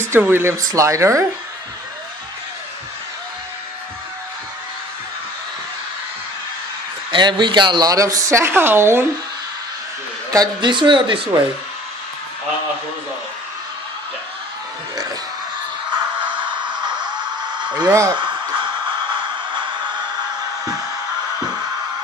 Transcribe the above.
Mr. William Slider. And we got a lot of sound. Got this way or this way? Horizontal. Yeah. You're up.